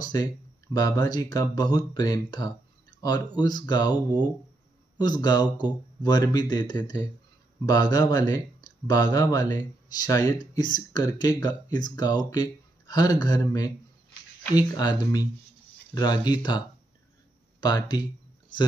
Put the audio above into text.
से बाबा जी का बहुत प्रेम था और उस गांव को वर भी देते थे। बागा वाले शायद इस करके इस गांव के हर घर में एक आदमी रागी था। पार्टी।